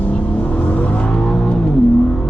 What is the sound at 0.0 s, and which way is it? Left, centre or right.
Vehicle, left.